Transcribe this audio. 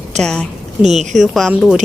จ้ะ นี่คือความรู้